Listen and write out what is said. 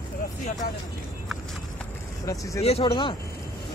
रस्सी हटा देना चाहिए। रस्सी से ये छोड़ना।